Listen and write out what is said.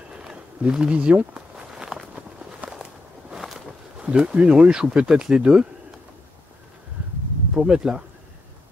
Des divisions de une ruche ou peut-être les deux pour mettre là.